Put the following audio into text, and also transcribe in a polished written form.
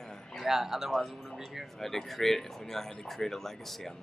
Yeah, otherwise I wouldn't be here. If I knew I had to create a legacy on